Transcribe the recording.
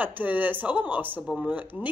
Sa ovom osobom.